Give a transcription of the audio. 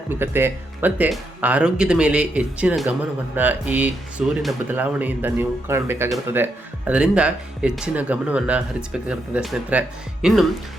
ಆಧ್ಯಾತ್ಮಿಕತೆ ಮತ್ತು ಆರೋಗ್ಯದ ಮೇಲೆ ಹೆಚ್ಚಿನ ಗಮನವನ್ನು ಈ ಸೂರ್ಯನ ಬದಲಾವಣೆಯಿಂದ ನೀವು ಕಾಣಬೇಕಾಗಿರ್ತದೆ. ಅದರಿಂದ ಹೆಚ್ಚಿನ ಗಮನವನ್ನು ಹರಿಸಬೇಕಾಗಿರ್ತದೆ ಸ್ನೇಹಿತರೆ. ಇನ್ನು.